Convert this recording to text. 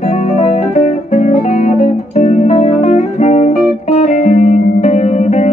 (no speech)